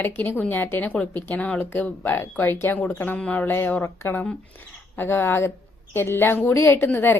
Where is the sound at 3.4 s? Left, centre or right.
Left.